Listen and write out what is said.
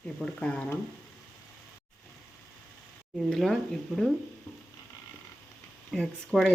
ఇప్పుడు కారం. ఇందులో ఇప్పుడు ఎగ్స్ కూడా.